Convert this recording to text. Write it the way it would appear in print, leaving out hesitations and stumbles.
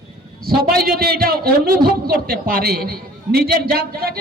সবাই যদি এটা অনুভব করতে পারে, নিজের জাতটাকে।